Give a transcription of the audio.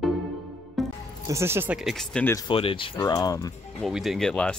This is just like extended footage for what we didn't get last